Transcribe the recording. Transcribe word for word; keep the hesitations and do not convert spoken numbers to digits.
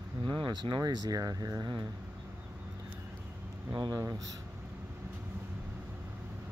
No, it's noisy out here, huh? All those.